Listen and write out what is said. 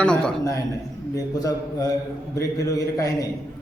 नव्हता? नाही, डेपोचा brake fail वगैरे काही नाही.